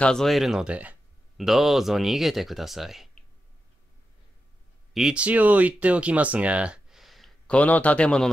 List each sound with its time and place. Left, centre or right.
0.0 s speech: centre
4.9 s speech: centre